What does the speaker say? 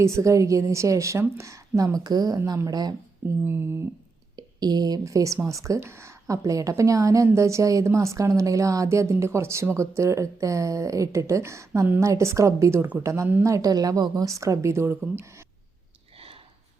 Face കഴുകിയതിന് ശേഷം നമുക്ക് നമ്മുടെ ഈ face mask apply ചെയ്യട്ടെ. അപ്പോൾ ഞാൻ എന്താ വെച്ചാൽ ഏത് മാസ്ക് ആണെന്നുണ്ടെങ്കിലും ആദ്യം അതിന്റെ കുറച്ച് മുഖത്ത് ഇട്ടിട്ട് നന്നായിട്ട് സ്ക്രബ് ചെയ്ത് കൊടുക്കും കേട്ടോ. നന്നായിട്ട് എല്ലാ ഭാഗവും സ്ക്രബ് ചെയ്ത് കൊടുക്കും.